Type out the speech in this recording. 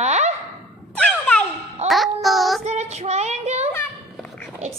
Triangle. Oh no, is that a triangle? It's